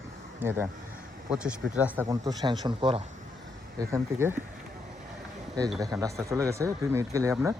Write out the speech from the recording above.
এই দেন 25 ফিট রাস্তা কিন্তু স্যাংশন করা। এখান থেকে এই যে দেখেন রাস্তা চলে গেছে, 2 মিনিট গেলে আপনার।